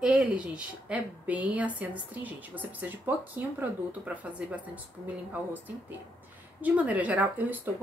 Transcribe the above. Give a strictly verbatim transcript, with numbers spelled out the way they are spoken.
Ele, gente, é bem assim adstringente. Você precisa de pouquinho produto pra fazer bastante espuma e limpar o rosto inteiro. De maneira geral, eu estou